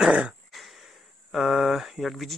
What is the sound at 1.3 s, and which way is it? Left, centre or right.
Speech, centre.